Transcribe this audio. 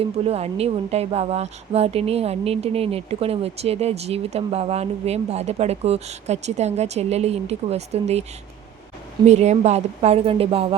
అన్నీ ఉంటాయి బావా. వాటిని అన్నింటినీ నెట్టుకొని వచ్చేదే జీవితం బావా. నువ్వేం బాధపడకు. ఖచ్చితంగా చెల్లెలు ఇంటికి వస్తుంది. మీరేం బాధపడకండి బావా.